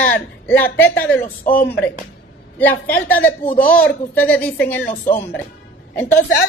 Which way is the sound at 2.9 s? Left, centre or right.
Centre.